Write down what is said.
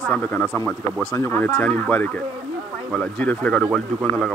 San bɛ ka na, san ma ti ka bɔ, sanji kɔni ye tiɲɛniba de kɛ. Wala ji de filɛ ka don wali du kɔnɔna la.